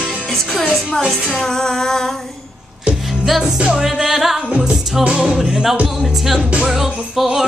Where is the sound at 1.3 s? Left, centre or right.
Centre.